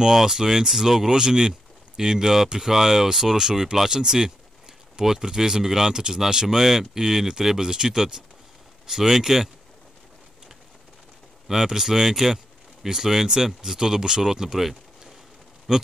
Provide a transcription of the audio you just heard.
Smo Slovenci zelo ogroženi in da prihajajo Soroševi plačanci pod pretvezo migrantov čez naše meje in je treba zaščititi Slovenke, najprej Slovenke in Slovence, zato da bo šel rod naprej. No.